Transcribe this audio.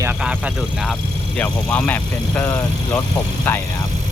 อาการสะดุดนะครับ เดี๋ยวผมเอา MAP sensor รถผมใส่นะครับ